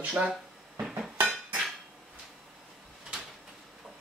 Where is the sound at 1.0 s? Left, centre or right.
Right.